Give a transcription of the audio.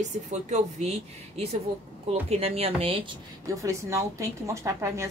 Esse foi que eu vi, isso eu coloquei na minha mente. E eu falei assim, não, tem que mostrar para minhas.